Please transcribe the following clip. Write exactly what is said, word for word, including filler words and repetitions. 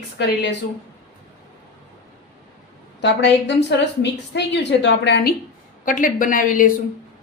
Mix કરી લેશું. તો આપણે એકદમ સરસ મિક્સ થઈ ગયું છે, તો આપણે આની કટલેટ બનાવી લેશું.